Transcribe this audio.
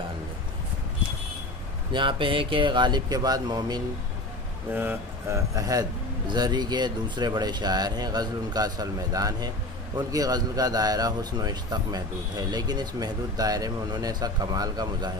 लेते हैं। यहाँ पे है कि गालिब के बाद मोमिन अहद ज़र्री के दूसरे बड़े शायर हैं। गज़ल उनका असल मैदान है। उनकी गज़ल का दायरा हुस्न इश्क तक महदूद है, लेकिन इस महदूद दायरे में उन्होंने ऐसा कमाल का मुज़ाहिरा।